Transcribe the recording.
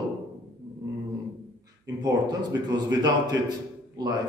Importance, because without it, life